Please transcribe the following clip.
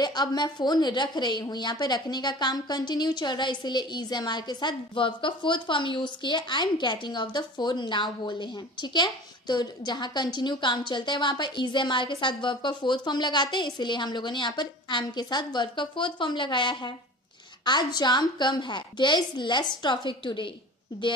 अब मैं फ़ोन रख रही हूँ, यहाँ पे रखने का काम कंटिन्यू चल रहा है, इसीलिए is M R के साथ वर्ब का fourth form use किए, I am getting off the phone now बोले हैं, ठीक है। तो जहाँ कंटिन्यू काम चलता है वहाँ पर is M R के साथ वर्ब का फोर्थ फॉर्म लगाते हैं, इसीलिए हम लोगों ने यहाँ पर एम के साथ वर्ब का फोर्थ फॉर्म लगाया है। आज जाम कम है, there is less traffic today. There